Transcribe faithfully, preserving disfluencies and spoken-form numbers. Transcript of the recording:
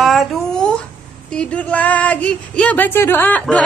Aduh, tidur lagi. Iya, baca doa, doa.